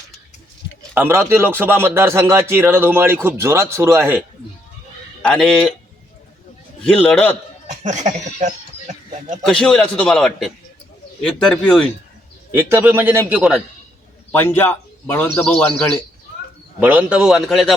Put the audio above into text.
अमरावती लोकसभा मतदारसंघाची रणधुमाळी खूप जोरात सुरू आहे आणि ही लढत कशी होईल असं तुम्हाला वाटते? एकतर्फी होईल. एकतर्फी म्हणजे नेमकी कोणाची? पंजा, बळवंत भाऊ वानखडे. बळवंतभाऊ वानखडेचा.